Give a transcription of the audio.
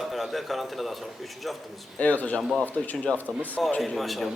Herhalde karantinadan sonraki 3. haftamız mı? Evet hocam, bu hafta 3. haftamız. Aa, iyi 3. maşallah. videomuz.